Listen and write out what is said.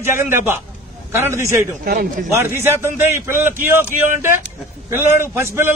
జగన్ దెబ్బ, కరెంట్ తీసేయటం. వాడు తీసేస్తుంటే ఈ పిల్లలు కియో కియో అంటే పిల్లడు పసిపిల్లలు.